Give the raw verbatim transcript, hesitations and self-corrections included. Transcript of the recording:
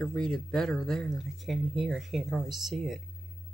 I read it better there than I can here. I can't hardly see it.